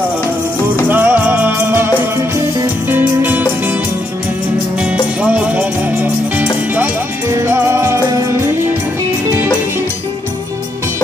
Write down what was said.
Purnama, saudara kita.